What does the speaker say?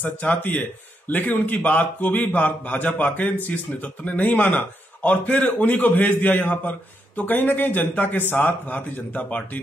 चाहती है, लेकिन उनकी बात को भी भाजपा के शीर्ष नेतृत्व ने नहीं माना और फिर उन्हीं को भेज दिया यहाँ पर। तो कहीं ना कहीं जनता के साथ भारतीय जनता पार्टी।